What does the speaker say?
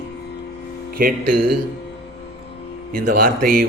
கேட்டு இந்த வார்த்தையை.